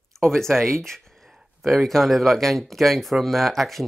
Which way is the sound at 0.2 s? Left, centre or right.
Centre.